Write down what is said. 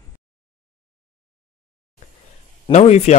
Now if you